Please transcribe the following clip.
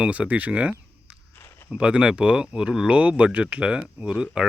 உங்கள் சதீஷுங்க. பார்த்தீங்கன்னா இப்போது ஒரு லோ பட்ஜெட்டில் ஒரு